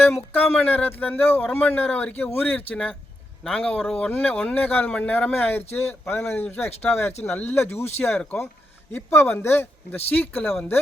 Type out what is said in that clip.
3/4 மணி நேரத்துலேருந்து 1 மணி நேரம் வரைக்கும் ஊறிடுச்சுண்ணே. நாங்கள் ஒரு 1.25 மணி நேரமே ஆயிடுச்சு. 15 நிமிஷம் எக்ஸ்ட்ராவே ஆயிடுச்சு. நல்ல ஜூஸியாக இருக்கும். இப்போ வந்து இந்த சீக்கில் வந்து.